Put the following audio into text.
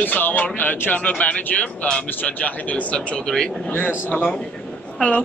Is our general manager, Mr. Jahidul Islam Chaudhary. Yes, hello. Hello.